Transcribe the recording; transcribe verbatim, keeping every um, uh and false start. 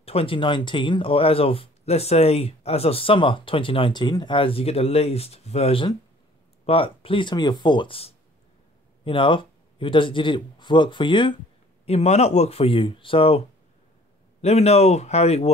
twenty nineteen, or as of, let's say, as of summer twenty nineteen, as you get the latest version. But please tell me your thoughts. You know, if it does, did it work for you? It might not work for you. So let me know how it works.